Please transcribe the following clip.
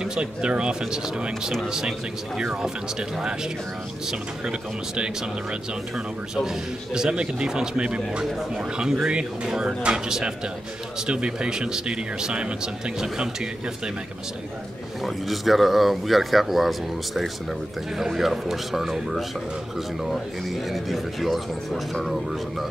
Seems like their offense is doing some of the same things that your offense did last year. Some of the critical mistakes, some of the red zone turnovers. Does that make a defense maybe more hungry, or do you just have to still be patient, stay to your assignments, and things will come to you if they make a mistake? Well, you just gotta we gotta capitalize on the mistakes and everything. You know, we gotta force turnovers because you know any defense you always want to force turnovers, and.